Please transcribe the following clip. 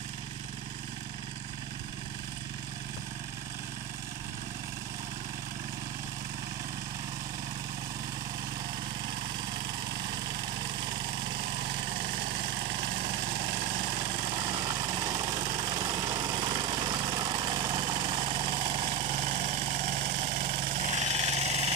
(no speech)